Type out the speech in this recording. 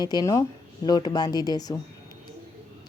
તેનો લોટ બાંધી દેશું.